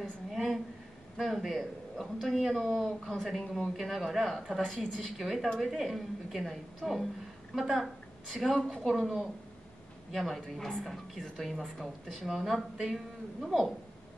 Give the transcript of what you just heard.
ですね。なので本当にカウンセリングも受けながら正しい知識を得た上で受けないと、また違う心の病といいますか、傷といいますか、負ってしまうなっていうのも。